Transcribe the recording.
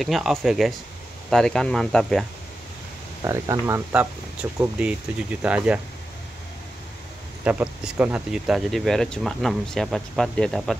Off ya guys. Tarikan mantap ya. Tarikan mantap, cukup di 7 juta aja. Dapat diskon 1 juta, jadi bayarnya cuma 6. Siapa cepat dia dapat.